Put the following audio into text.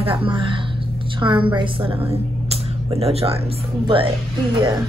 I got my charm bracelet on with no charms, but yeah.